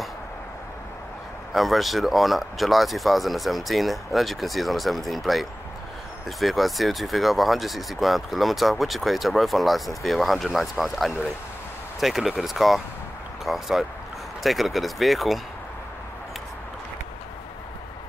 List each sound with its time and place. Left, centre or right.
1.5 s speech: centre